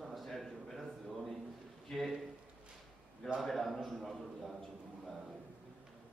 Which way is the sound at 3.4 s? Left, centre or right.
Centre.